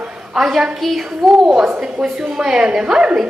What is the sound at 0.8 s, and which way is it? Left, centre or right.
Child singing, centre.